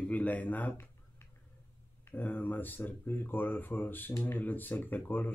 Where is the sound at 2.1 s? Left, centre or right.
Left.